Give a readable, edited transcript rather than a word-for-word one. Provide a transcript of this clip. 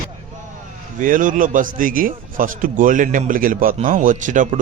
వేలూరులో bus దిగి first golden టెంపుల్కి వెళ్ళిపోతున్నాం. వచ్చేటప్పుడు